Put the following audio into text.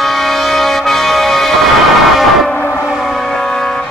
(no speech)